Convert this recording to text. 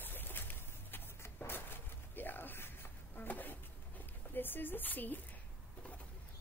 Yeah. This is a seat.